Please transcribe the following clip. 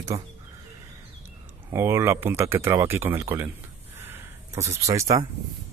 O la punta que traba aquí con el colín. Entonces pues ahí está.